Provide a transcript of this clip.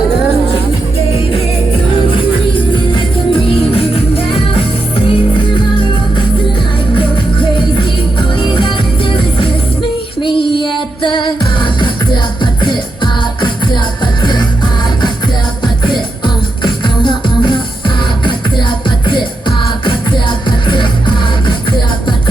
Baby, don't you need me like I need you now? See tomorrow, but tonight go crazy. All you gotta do is just meet me at the 아파트 아파트 아파트 아파트 아파트 아파트. 아파트 아파트 아파트 아파트 아파트 아파트.